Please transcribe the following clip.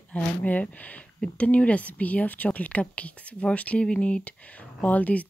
I am here with the new recipe of chocolate cupcakes. Firstly, we need all these.